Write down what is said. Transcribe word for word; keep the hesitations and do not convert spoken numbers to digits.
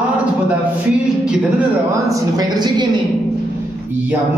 په دا field کې دننه روان سي، نو خو انرژي gain یا.